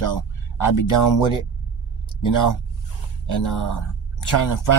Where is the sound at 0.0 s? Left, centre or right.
Left.